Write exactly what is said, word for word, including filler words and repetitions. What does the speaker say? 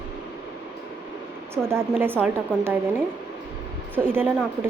So ಅದಾದಮೇಲೆ salt ಹಾಕ್ಕೊತಾ ಇದ್ದೀನಿ. ಸೊ ಇದೆಲ್ಲನೂ ಹಾಕ್ಬಿಟ್ಟು.